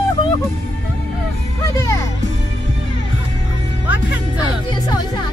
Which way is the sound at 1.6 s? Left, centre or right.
Centre.